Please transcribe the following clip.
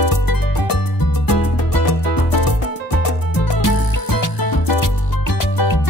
(no speech)